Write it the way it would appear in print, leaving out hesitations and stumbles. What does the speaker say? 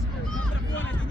Центр поля.